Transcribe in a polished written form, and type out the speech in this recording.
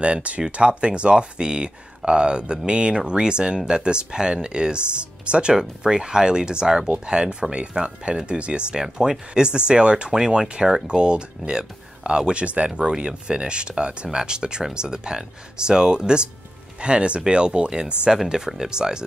Then to top things off, the main reason that this pen is such a very highly desirable pen from a fountain pen enthusiast standpoint is the Sailor 21 karat gold nib, which is then rhodium finished to match the trims of the pen. So this pen is available in 7 different nib sizes.